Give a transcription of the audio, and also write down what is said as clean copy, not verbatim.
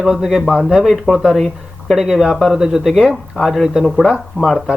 ಬಾಂಧವ್ಯ ಇಟ್ಕೊಳ್ತಾರೆ. ಕಡೆಗೆ ವ್ಯಾಪಾರದ ಜೊತೆಗೆ ಆಡಳಿತನೂ ಕೂಡ ಮಾಡ್ತಾರೆ.